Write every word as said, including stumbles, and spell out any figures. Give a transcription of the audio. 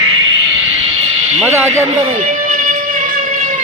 मजा आ गया अंदर भाई।